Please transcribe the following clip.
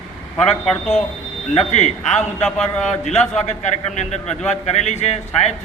ફરક પડતો નથી. આ મુદ્દા પર જિલ્લા સ્વાગત કાર્યક્રમની અંદર રજૂઆત કરેલી છે સાહેબ.